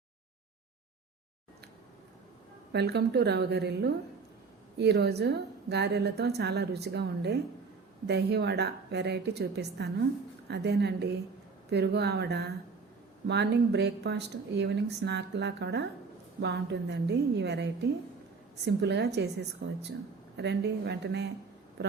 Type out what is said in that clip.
Welcome to Rao Gari Illu. ఈరోజు గారెలతో చాలా రుచిగా ఉండే దహి వడ వెరైటీ చూపిస్తాను. అదేనండి పెరుగు ఆవడ. Morning breakfast, evening స్నాక్లా కూడా బాగుంటుందండి ఈ వెరైటీ. సింపుల్గా చేసేసుకోవచ్చు. రండి వెంటనే.